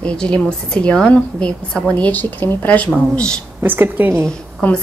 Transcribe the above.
De limão siciliano, veio com sabonete e creme para as mãos. Por isso que é pequenininho. Como